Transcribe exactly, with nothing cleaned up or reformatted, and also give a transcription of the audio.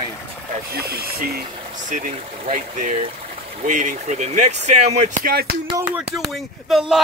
As you can see, sitting right there, waiting for the next sandwich. Guys, you know we're doing the live.